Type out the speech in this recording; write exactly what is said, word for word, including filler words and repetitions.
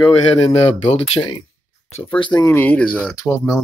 Go ahead and uh, build a chain. So first thing you need is a twelve millimeter.